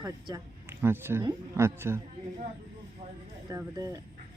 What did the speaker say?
খরচা। আচ্ছা আচ্ছা। তারপরে।